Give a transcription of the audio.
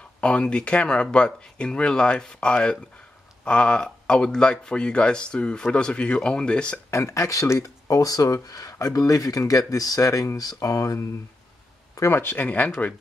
on the camera, but in real life, I would like for you guys to, for those of you who own this, and actually also, I believe you can get these settings on pretty much any Android.